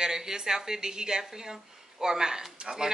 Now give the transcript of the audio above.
Better his outfit that he got for him or mine? I like.